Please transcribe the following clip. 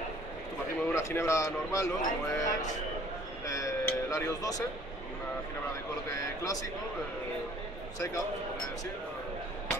Partimos de una ginebra normal, ¿no? Como es Larios 12, una ginebra de corte clásico, seca, se podría decir.